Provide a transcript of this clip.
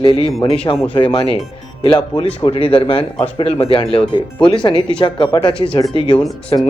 असलेली मनीषा मुसळे माने हिला पोलीस कोठडी दरम्यान हॉस्पिटलमध्ये आणले होते. पोलिसांनी तिच्या कपाटाची झडती घेऊन.